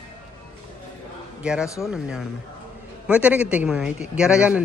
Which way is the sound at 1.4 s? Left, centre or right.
Centre.